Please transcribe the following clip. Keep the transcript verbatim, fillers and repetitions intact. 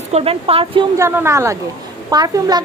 করবেন, পারফিউম যেন না লাগে, পারফিউম।